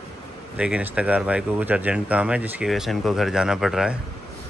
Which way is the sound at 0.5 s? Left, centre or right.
Centre.